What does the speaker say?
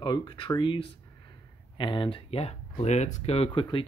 Oak trees. And yeah, let's go quickly